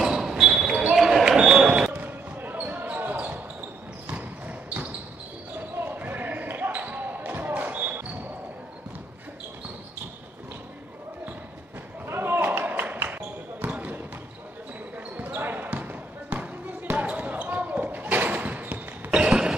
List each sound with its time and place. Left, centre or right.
0.0 s basketball bounce: centre
2.0 s basketball bounce: right
12.1 s basketball bounce: right
15.1 s basketball bounce: right
19.0 s a sound: centre